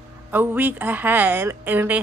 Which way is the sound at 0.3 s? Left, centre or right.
Centre.